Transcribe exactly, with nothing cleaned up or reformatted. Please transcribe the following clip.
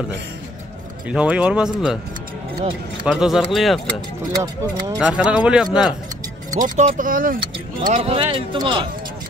Ilhom aka bormasinlar. Pardozlar qilyapti. Qilyapmiz, ha. Narx qanaqa bo'lyapti narx? Bo'pti ortiq hali. Narxi iltimos.